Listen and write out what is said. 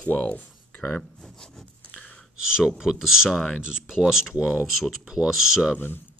12, okay? So put the signs, it's plus 12, so it's plus 7.